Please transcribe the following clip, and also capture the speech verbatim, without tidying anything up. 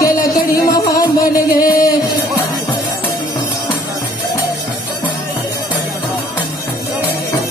लकड़ी महान बन गए।